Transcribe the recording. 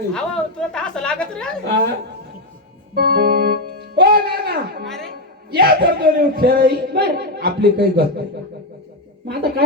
हवा तुला तर असं लागत रे. हा? ओ नाना, या तर दोन्ही उठले नाही. बर. आपली काही गत नाही. मग आता काय?